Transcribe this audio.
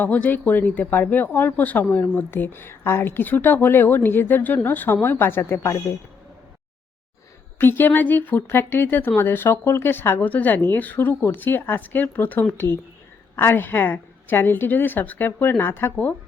সহজেই করে নিতে পারবে অল্প সময়ের মধ্যে, আর কিছুটা হলেও নিজেদের জন্য সময় বাঁচাতে পারবে। পিকে ম্যাজিক ফুড ফ্যাক্টরিতে তোমাদের সকলকে স্বাগত জানিয়ে শুরু করছি আজকের প্রথম ট্রিক। আর হ্যাঁ, চ্যানেলটি যদি সাবস্ক্রাইব করে না থাকো